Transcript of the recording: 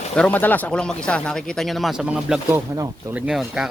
Pero madalas ako lang mag-isa. Nakikita nyo naman sa mga vlog ko, ano, tulad ngayon,